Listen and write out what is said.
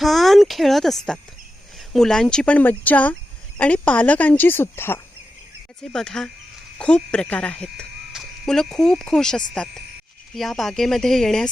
छान खेळत असतात. मुलांची पण मज्जा आणि पालकांची सुद्धा. त्याचे बघा खूप प्रकार आहेत. मुलं खूप खुश असतात या बागेमध्ये येण्यास.